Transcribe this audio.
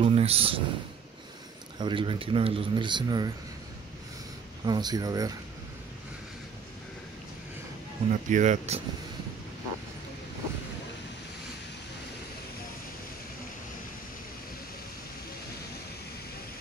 Lunes, abril 29 del 2019, vamos a ir a ver una piedad.